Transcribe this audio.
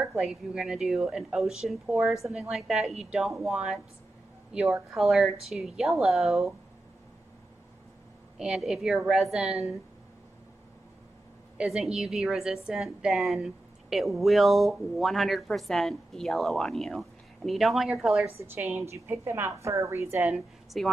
Like if you were going to do an ocean pour or something like that, you don't want your color to yellow. And if your resin isn't UV resistant, then it will 100% yellow on you. And you don't want your colors to change. You pick them out for a reason. So you want